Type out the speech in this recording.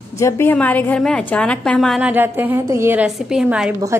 जब भी हमारे घर में अचानक मेहमान आ जाते हैं तो ये रेसिपी हमारे बहुत